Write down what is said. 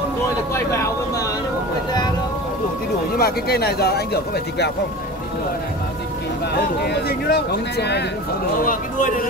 Tôi là quay vào cơ mà nó không quay ra đâu. Đủ thì đủ, nhưng mà cái cây này giờ anh Được có phải dịch vào không? Không có gì nữa đâu. Không, cái đuôi này.